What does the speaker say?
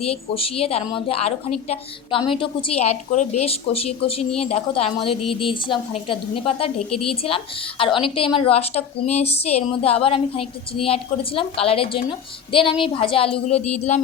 দিয়ে কষিয়ে তার মধ্যে আরও খানিকটা টমেটো কুচি অ্যাড করে বেশ কষিয়ে কষিয়ে নিয়ে দেখো তার মধ্যে দিয়ে দিয়েছিলাম খানিকটা ধনেপাতা, ঢেকে দিয়েছিলাম। আর অনেকটাই আমার রসটা কমে এসছে, এর মধ্যে আবার আমি খানিকটা চিনি অ্যাড করেছিলাম কালারের জন্য। দেন আমি ভাজা আলুগুলো দিয়ে দিলাম।